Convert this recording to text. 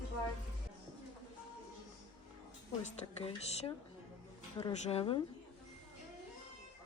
Ось таке ще рожеве.